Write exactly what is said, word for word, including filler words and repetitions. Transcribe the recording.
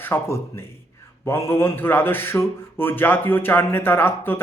শপথ নেই। বঙ্গবন্ধুর আদর্শ ও জাতীয় চার নেতার আত্মত্যাগ।